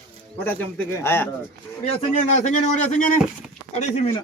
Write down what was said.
போட்டாச்சா முத்துக்கு? செங்கண்ணா, செங்கண்ணா, ஒரே செங்கண்ணே. கடைசி மீன்.